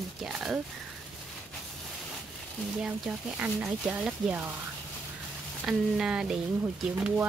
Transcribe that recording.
Chở mình giao cho cái anh ở chợ Lấp Vò. Anh điện hồi chiều hôm qua.